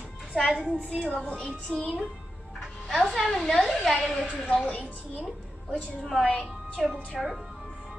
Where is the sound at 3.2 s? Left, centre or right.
Centre.